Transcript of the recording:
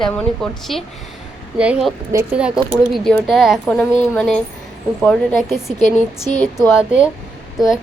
তেমনই করছি। যাই হোক, দেখতে থাকো পুরো ভিডিওটা। এখন আমি মানে পরোটাটাকে শিখে নিচ্ছি তোয়াতে। তো।